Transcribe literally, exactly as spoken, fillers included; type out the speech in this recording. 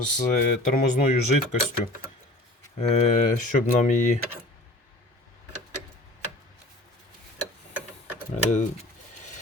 З тормозною жидкостю, е, щоб нам її е,